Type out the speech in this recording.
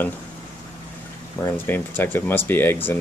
Merlin's being protective. Must be eggs in